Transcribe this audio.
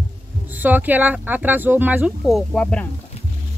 Só que ela atrasou mais um pouco, a branca.